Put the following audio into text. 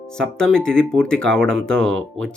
సప్తమి తిథి పూర్తి కావడంతో.